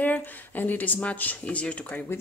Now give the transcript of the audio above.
And it is much easier to carry with.